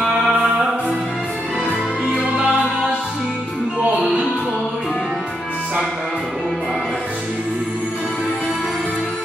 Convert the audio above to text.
夜流しぼんぼり坂の町。